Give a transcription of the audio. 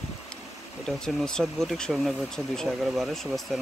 এটা হচ্ছে Nusrat boutique, showroom number হচ্ছে 211-12, সুভাষ।